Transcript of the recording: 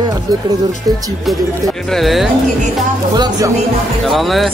అన్ని ఇక్కడే దొరుకుతాయి, చీప్ గా దొరుకుతాయి. ఏంట్రా ఇది? ఎలా ఉంది?